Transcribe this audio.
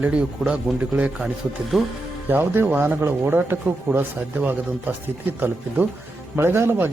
ಎಲ್ಲೆಡೆಯೂ ಕೂಡ ಗುಂಡಿಗಳೇ ಕಾಣಿಸುತ್ತಿದ್ದು, ಯಾವುದೇ ವಾಹನಗಳ ಓಡಾಟಕ್ಕೂ ಕೂಡ ಸಾಧ್ಯವಾಗದಂತಹ ಸ್ಥಿತಿ ತಲುಪಿದ್ದು, ಮಳೆಗಾಲವಾಗಿ.